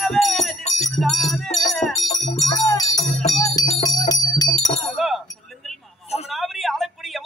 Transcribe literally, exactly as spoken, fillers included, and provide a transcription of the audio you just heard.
சொல்லுங்கள் மாமா. சமணாபுரி ஆளக்கூடிய.